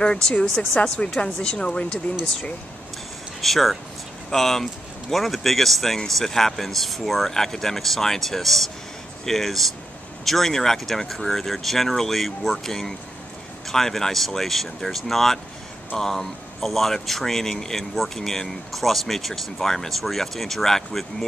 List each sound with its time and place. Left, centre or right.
0.0 s a woman's voice: centre
3.3 s speech: centre